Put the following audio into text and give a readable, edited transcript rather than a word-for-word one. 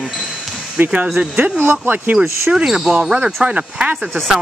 Because it didn't look like he was shooting the ball, rather trying to pass it to someone.